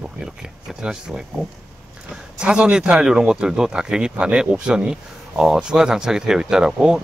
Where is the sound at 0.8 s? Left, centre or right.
Centre.